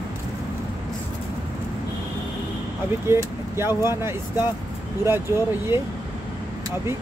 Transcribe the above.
अभी क्या हुआ ना, इसका पूरा जोर ये अभी।